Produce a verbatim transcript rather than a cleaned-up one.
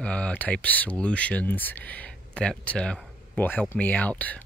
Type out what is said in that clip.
uh, type solutions that uh, will help me out.